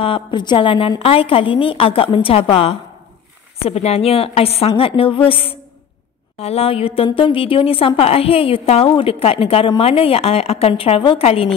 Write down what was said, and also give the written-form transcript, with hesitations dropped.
Perjalanan I kali ni agak mencabar. Sebenarnya, I sangat nervous. Kalau you tonton video ni sampai akhir, you tahu dekat negara mana yang I akan travel kali ni.